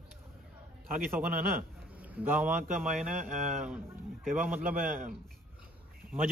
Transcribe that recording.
थाकी सोगन है ना, गाँव का मायने, कहवा मतलब, मजो।